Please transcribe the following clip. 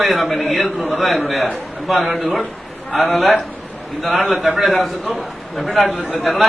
நம்ம இன்னைக்கு ஏற்கணுங்கிறதா என்னுடைய அன்பான வேண்டுகோள். அதனால இந்த நாளில் தமிழக அரசுக்கும் தமிழ்நாட்டில் இருக்கிற ஜனநாயக